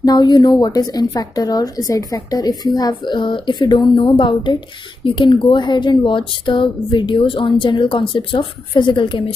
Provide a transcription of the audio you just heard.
Now you know what is N factor or Z factor. If you don't know about it, you can go ahead and watch the videos on general concepts of physical chemistry.